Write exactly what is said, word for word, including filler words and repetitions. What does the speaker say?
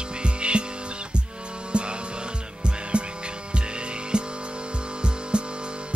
Species of an American day.